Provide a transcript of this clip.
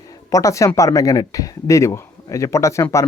Potassium permanganate দিয়ে দেবো। এই যে পটাশিয়াম।